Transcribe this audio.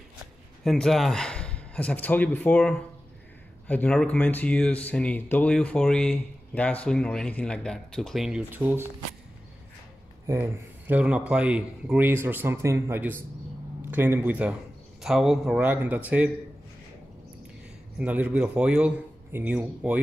And as I've told you before, I do not recommend to use any WD-40, gasoline, or anything like that to clean your tools. I don't apply grease or something. I just clean them with a towel or rag, and that's it. And a little bit of oil, a new oil.